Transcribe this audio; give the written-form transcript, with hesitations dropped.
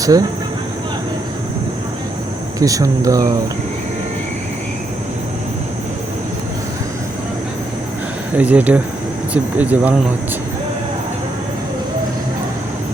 কি সুন্দর। এই যে এটা, এই যে বানানো হচ্ছে।